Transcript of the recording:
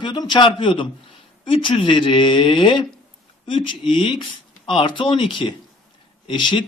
Yapıyordum? Çarpıyordum. 3 üzeri 3x artı 12 eşit.